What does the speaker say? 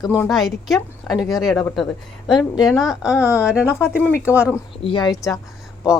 ായിരിക്കാം അനു കയറി ഇടപെട്ടത്. എന്നാലും രണ ഫാത്തിമ മിക്കവാറും ഈ ആഴ്ച.